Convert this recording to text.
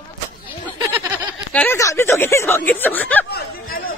Kaka, kami joge joge soka.